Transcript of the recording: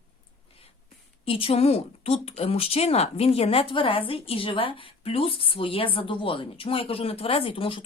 І чому тут мужчина, він є нетверезий і живе плюс в своє задоволення. Чому я кажу нетверезий? Тому що